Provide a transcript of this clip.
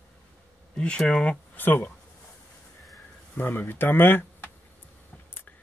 I się wsuwa. Mamy, witamy.